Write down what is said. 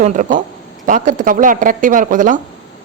இருக்கும். பார்க்குறதுக்கு அவ்வளோ அட்ராக்டிவாக இருக்கும் இதெல்லாம்.